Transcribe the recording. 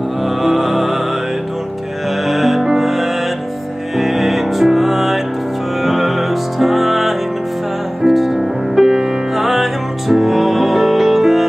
I don't get many things right the first time. In fact, I am told that.